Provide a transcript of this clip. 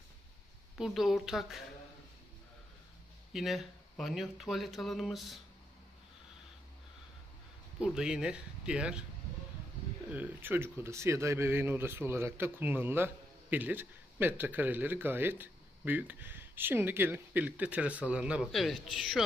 Burada ortak yine banyo tuvalet alanımız. Burada yine diğer çocuk odası ya da ebeveyn odası olarak da kullanılabilir. Metrekareleri gayet büyük. Şimdi gelin birlikte teras alanına bakalım. Evet, şu